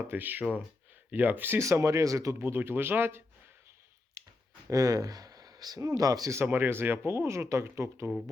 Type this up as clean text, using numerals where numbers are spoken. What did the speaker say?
Що як. Всі саморези тут будуть лежати. Ну да, всі саморези я положу, так, тобто.